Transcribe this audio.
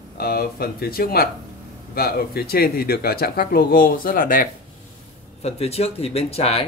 Phần phía trước mặt và ở phía trên thì được chạm khắc logo rất là đẹp. Phần phía trước thì bên trái.